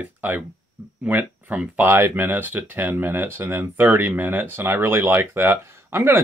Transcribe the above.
I went from 5 minutes to 10 minutes and then 30 minutes, and I really like that. I'm going to